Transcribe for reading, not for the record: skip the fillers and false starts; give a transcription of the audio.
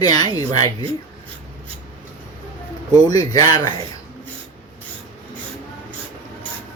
ही भाजी कोवली जार आहे.